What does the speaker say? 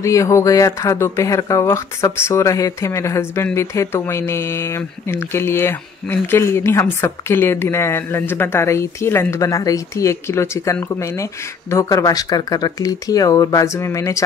ये हो गया था दोपहर का वक्त, सब सो रहे थे, मेरे हस्बैंड भी थे, तो मैंने इनके लिए नहीं, हम सबके लिए लंच बना रही थी। 1 किलो चिकन को मैंने धोकर वॉश कर कर रख ली थी और बाजू में मैंने।